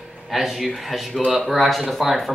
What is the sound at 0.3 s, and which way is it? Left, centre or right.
Speech, centre.